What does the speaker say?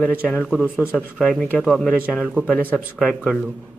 मेरे चैनल को दोस्तों सब्सक्राइब नहीं किया तो आप मेरे चैनल को पहले सब्सक्राइब कर लो।